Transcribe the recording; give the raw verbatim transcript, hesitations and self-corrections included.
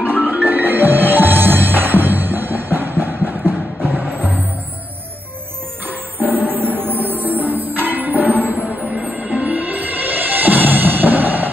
(no speech)